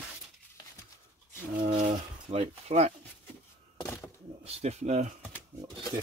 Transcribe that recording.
Lay it flat. Got a stiffener. We've got a stiff.